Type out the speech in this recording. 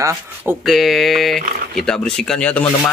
Oke, kita bersihkan ya teman-teman.